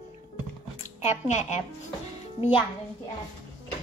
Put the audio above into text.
แอปไงแอป มีอย่างหนึ่งที่แอป